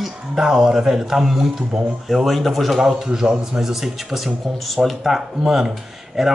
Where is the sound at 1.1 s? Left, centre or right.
Centre.